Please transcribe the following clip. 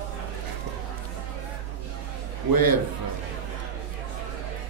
Wave.